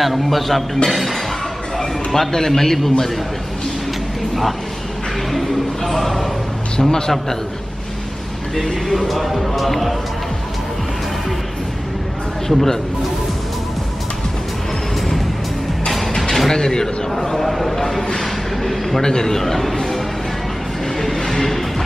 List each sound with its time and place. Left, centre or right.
0.0 s speech: centre
1.8 s a man's voice: centre
5.9 s speech: centre
6.8 s a man's voice: left
8.8 s speech: centre
12.4 s speech: centre
16.2 s speech: centre
17.1 s speech: centre
18.2 s a sound: centre
18.9 s a man's voice: centre
19.4 s speech: centre
21.0 s train: centre